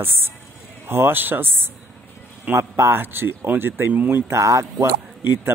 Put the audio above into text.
As rochas, uma parte onde tem muita água e também.